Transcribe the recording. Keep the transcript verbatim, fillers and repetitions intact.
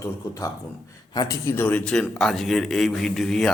সতর্ক থাকুন। হ্যাঁ, ঠিকই ধরেছেন, আজকের এই ভিডিও।